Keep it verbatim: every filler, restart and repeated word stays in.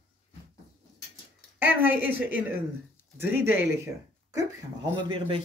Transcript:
En hij is er in een driedelige cup. Ik ga mijn handen weer een beetje.